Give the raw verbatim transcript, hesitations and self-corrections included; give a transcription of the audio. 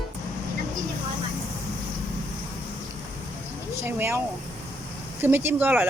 น้ำจิ้มเรียบร้อยไหม ใช่แวว คือไม่จิ้มก็อร่อยแล้ว